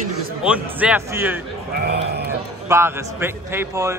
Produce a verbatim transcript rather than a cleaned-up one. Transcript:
Und sehr viel Bares. PayPal.